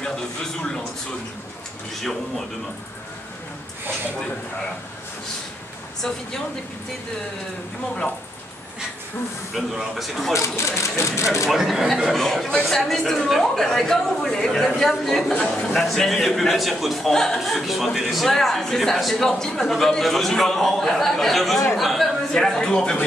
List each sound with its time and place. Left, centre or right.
0.0 s speech: centre
6.0 s speech: centre
9.5 s a man's voice: centre
10.3 s speech: left
11.4 s a man's voice: centre